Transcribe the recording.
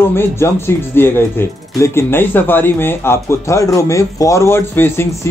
रो में jump seats दिए गए थे, लेकिन नई सफारी में आपको थर्ड रो में फॉरवर्ड फेसिंग।